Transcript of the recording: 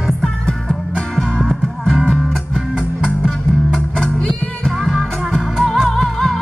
Esta alfombrada. Y nada me acabó.